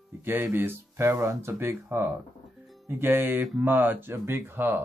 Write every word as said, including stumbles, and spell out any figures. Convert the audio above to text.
He gave his parents a big hug. He gave Mudge a big hug.